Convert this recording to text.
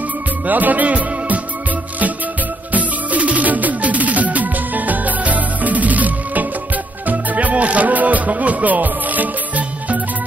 ¿Verdad, Tony? Enviamos saludos con gusto.